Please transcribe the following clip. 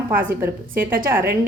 பாசிப்பருப்பு சேர்த்தாச்சா?